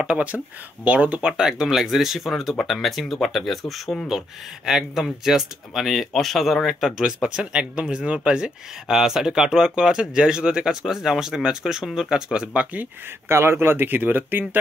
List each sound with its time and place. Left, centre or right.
0.0 s speech: centre
13.3 s speech: right